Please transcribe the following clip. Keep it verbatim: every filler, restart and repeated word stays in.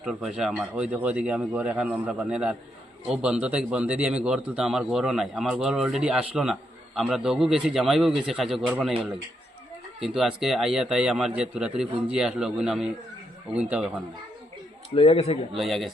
পয়সা আমার। ওই দেখো, ওইদিকে আমি ঘর এখন আমরা বানিয়ে আর ও বন্ধ থেকে বন্ধে দিয়ে আমি ঘর তুলতাম, আমার ঘরও নাই। আমার ঘর অলরেডি আসলো না। আমরা দগু গেছি, জামাইবও গেছি কাজে ঘর বানাইবার লাগে, কিন্তু আজকে আইয়া তাই আমার যে তুরাতুরি পুঞ্জি আসলো, ওগুন আমি ওগুনটাও এখন নাই। লইয়া গেছে কি? লইয়া গেছে।